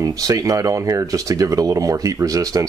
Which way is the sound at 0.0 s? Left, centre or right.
Right.